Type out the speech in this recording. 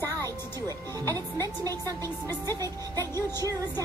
To do it, and it's meant to make something specific that you choose to.